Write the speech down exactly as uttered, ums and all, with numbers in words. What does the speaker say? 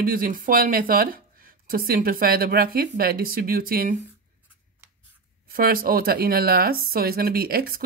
Using FOIL method to simplify the bracket by distributing first outer inner last. So it's going to be x squared.